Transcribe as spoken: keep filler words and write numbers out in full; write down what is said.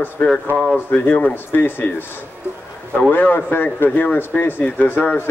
Biosphere calls the human species. And we don't think the human species deserves